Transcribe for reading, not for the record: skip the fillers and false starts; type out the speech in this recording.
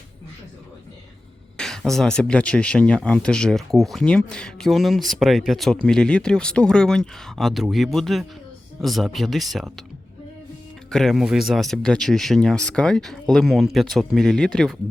Засіб для чищення антижир кухні Кюнен, спрей 500 мл 100 гривень, а другий буде за 50. Кремовий засіб для чищення Sky, лимон 500 мл.